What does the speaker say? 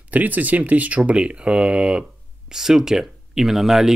37 тысяч рублей. Ссылки именно на.